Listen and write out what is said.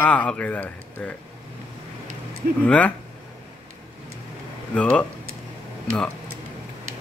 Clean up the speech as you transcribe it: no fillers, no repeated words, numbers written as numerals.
Ah, ok, dale. Una, dos, no.